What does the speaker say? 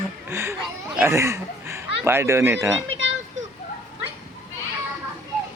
अरे, पाय ठेव नीट. हा.